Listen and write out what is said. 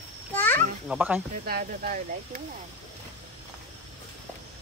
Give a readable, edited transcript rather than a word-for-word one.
Ngồi bắt đi. Từ từ từ từ để chú này.